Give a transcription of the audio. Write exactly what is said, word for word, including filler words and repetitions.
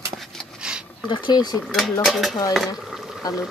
ଦେଖି ଶୀଘ୍ର ଲକି ଆଜ୍ଞା ଆଲୁ।